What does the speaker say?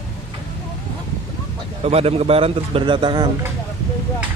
Pemadam kebakaran terus berdatangan.